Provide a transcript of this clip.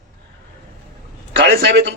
काळे साहेब हे.